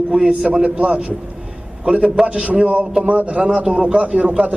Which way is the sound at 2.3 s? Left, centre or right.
Right.